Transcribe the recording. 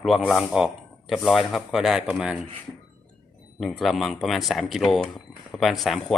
ลวงรังออกเรียบร้อยนะครับ ก็ได้ประมาณ1กระมังประมาณ3กิโลครับประมาณ3ขวด